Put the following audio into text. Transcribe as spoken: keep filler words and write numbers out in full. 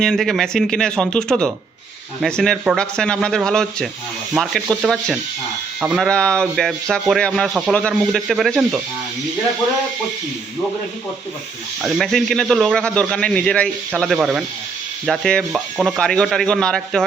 Engine থেকে machine কিনে সন্তুষ্ট তো? মেশিনের প্রোডাকশান আপনাদের ভালো হচ্ছে? হ্যাঁ, ভালো। মার্কেট করতে পারছেন? হ্যাঁ। আপনারা ব্যবসা করে আপনারা সফলতার মুখ দেখতে পেরেছেন তো? হ্যাঁ, নিজেরা করে করছি, লোক রেখে করতে পারছি না। আর মেশিন কিনে তো লোক রাখার দরকার নেই, নিজেরাই চালাতে পারবেন, যাতে বা- কোনো কারিগর টারিগর না রাখতে হয়।